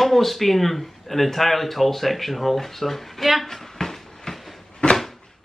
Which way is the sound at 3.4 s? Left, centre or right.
Centre.